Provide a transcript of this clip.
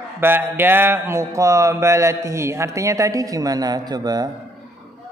Ba'da muqabalatihi. Artinya tadi gimana coba?